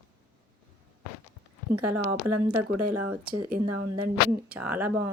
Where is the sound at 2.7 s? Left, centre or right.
Right.